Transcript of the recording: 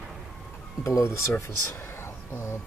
below the surface.